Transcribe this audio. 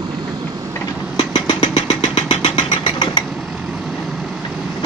(no speech)